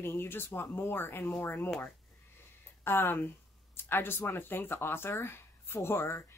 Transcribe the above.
You just want more and more and more. I just want to thank the author for